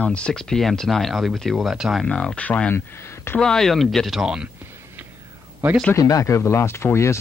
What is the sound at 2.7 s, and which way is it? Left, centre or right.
Speech, left.